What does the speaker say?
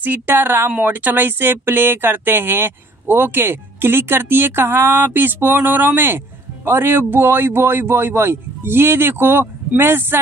Sitaram mode. चलो इसे play करते हैं। ओके क्लिक करती है, कहाँ पे स्पॉन हो रहा हूँ मैं? अरे boy boy boy boy, ये देखो मैं।